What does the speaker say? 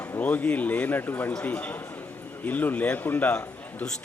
రోగి లేనటువంటి ఇల్లు లేకుండా దృష్టి.